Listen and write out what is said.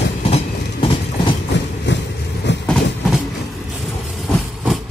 (no speech)